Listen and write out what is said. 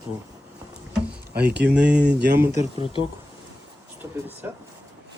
О. А який в неї діаметр приток? 150?